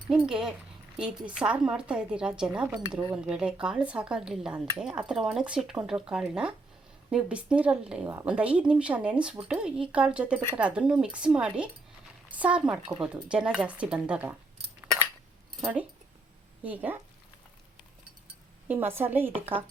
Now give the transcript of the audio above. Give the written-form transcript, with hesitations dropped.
ನಿಮಗೆ ಇದು ಸಾರು ಮಾಡ್ತಾಯಿದ್ದೀರಾ, ಜನ ಬಂದರು ಒಂದು ವೇಳೆ ಕಾಳು ಸಾಕಾಗಲಿಲ್ಲ ಅಂದರೆ ಆ ಥರ ಒಣಗಿಸಿಟ್ಕೊಂಡಿರೋ ಕಾಳನ್ನ ನೀವು ಬಿಸಿನೀರಲ್ಲಿ ಒಂದು 5 ನಿಮಿಷ ನೆನೆಸ್ಬಿಟ್ಟು ಈ ಕಾಳು ಜೊತೆ ಬೇಕಾದ್ರೆ ಅದನ್ನು ಮಿಕ್ಸ್ ಮಾಡಿ ಸಾರು ಮಾಡ್ಕೋಬೋದು ಜನ ಜಾಸ್ತಿ ಬಂದಾಗ. ನೋಡಿ, ಈಗ ಈ ಮಸಾಲೆ ಇದಕ್ಕೆ.